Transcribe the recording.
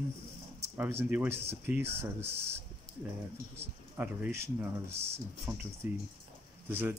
I was in the Oasis of Peace. I was adoration. I was in front of the. There's a.